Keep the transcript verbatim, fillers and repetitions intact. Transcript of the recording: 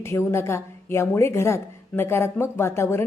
ठेवू नका. यामुळे घरात नकारात्मक वातावरण.